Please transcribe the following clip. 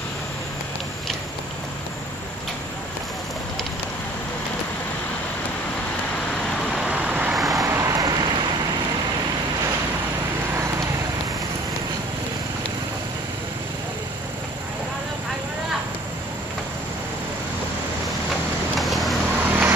(no speech)